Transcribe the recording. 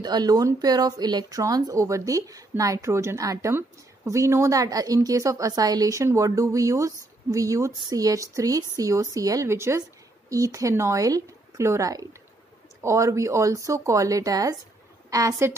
A lone pair of electrons over the nitrogen atom. We know that in case of acylation, what do we use? We use CH3COCl, which is ethanoyl chloride, or we also call it as acetyl.